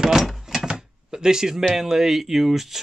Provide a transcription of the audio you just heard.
Well. But this is mainly used